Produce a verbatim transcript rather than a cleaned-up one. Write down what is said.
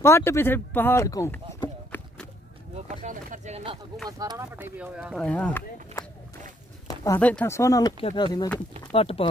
पट पीछे पहाड़ को वो पट्टा दा खर्चे करना हुकूमत सारा ना पट्टे भी हो गया। आया आधा इत्था सोना लुकिया पिया सी, मैं पट पा।